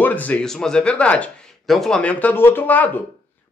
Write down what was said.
Dizer isso, mas é verdade. Então o Flamengo está do outro lado.